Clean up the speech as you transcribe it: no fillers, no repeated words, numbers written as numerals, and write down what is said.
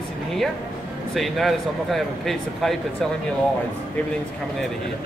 In here. So you notice I'm not going to have a piece of paper telling you lies. Everything's coming out of here.